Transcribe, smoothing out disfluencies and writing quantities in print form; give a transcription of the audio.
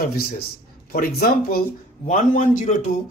Services. For example, 1102.